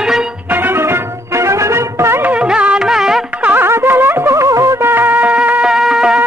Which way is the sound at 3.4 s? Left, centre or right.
Right.